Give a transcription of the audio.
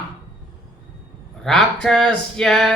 ராட்சஸ்ய.